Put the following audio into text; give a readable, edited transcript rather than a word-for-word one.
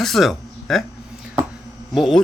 샀어요. 예? 뭐.